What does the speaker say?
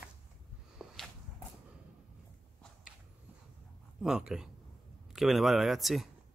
Ok, che ve ne pare ragazzi?